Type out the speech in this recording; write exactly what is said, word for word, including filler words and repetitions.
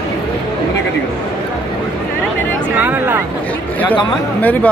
क्या काम है? मेरी बात।